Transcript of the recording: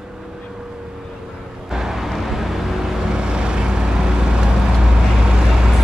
(no speech)